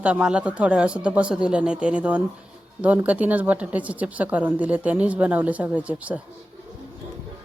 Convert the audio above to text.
मला तर थोड्या वेळसुद्धा बसू दिलं नाही त्यांनी. दोन दोन का तीनच बटाट्याचे चिप्स करून दिले, त्यांनीच बनवले सगळे चिप्स.